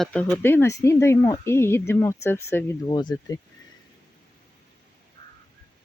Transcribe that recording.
Година, снідаємо і їдемо це все відвозити.